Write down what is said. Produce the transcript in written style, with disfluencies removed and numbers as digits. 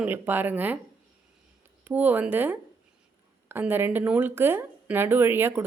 உங்களுக்கு பாருங்கள், பூவை வந்து அந்த ரெண்டு நூலுக்கு நடு வழியாக.